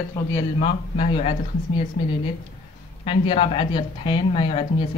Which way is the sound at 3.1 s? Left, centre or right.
Left.